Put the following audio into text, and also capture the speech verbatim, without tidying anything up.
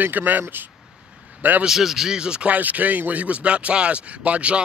Commandments. But ever since Jesus Christ came, when he was baptized by John